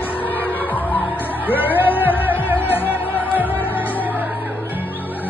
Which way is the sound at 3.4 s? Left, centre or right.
Left.